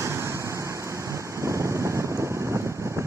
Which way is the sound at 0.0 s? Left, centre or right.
Right.